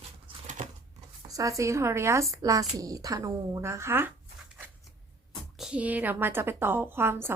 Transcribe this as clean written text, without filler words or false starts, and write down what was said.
Sagittarius ราศีธนูนะคะ โอเค เดี๋ยวมาจะไปต่อความสัม